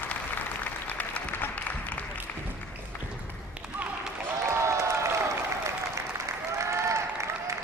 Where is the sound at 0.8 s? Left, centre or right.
Left.